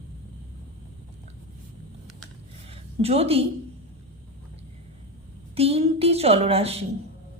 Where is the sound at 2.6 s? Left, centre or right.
Centre.